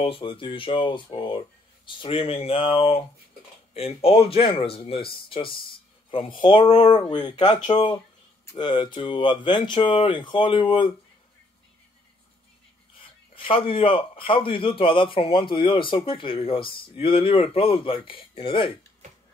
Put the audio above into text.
For the TV shows, for streaming now, in all genres. It's just from horror with Cacho to adventure in Hollywood. How do you do to adapt from one to the other so quickly? Because you deliver a product like in a day.